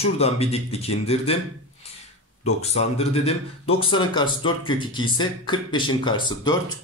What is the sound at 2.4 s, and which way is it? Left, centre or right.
Speech, left.